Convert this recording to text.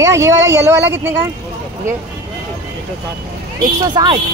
भैया, ये वाला येलो वाला कितने का है? ये 160।